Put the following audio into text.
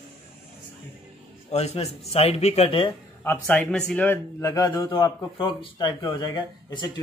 और इसमें साइड भी कट है, आप साइड में सिलाई लगा दो तो आपको फ्रॉक टाइप का हो जाएगा। ऐसे।